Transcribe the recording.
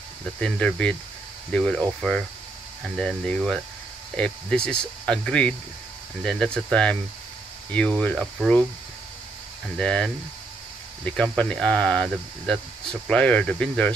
The tender bid they will offer, and then they will, if this is agreed, and then that's the time you will approve, and then the company, that supplier, the vendor.